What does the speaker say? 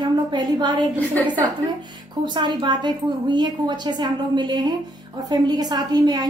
हम लोग पहली बार एक दूसरे के साथ में खूब सारी बातें हुई हैं, खूब अच्छे से हम लोग मिले हैं और फैमिली के साथ ही मैं आई।